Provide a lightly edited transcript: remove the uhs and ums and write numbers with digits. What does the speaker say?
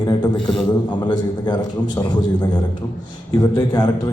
മെയിനായിട്ട് നിൽക്കുന്നത് അമല ചെയ്യുന്ന ക്യാരക്ടറും ഷറഫു ചെയ്യുന്ന ക്യാരക്ടറും. ഇവരുടെ ക്യാരക്ടർ.